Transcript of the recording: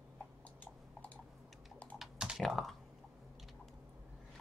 Yeah.